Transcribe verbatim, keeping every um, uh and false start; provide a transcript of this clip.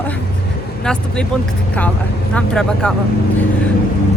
Наступний пункт — кава. Нам треба кава.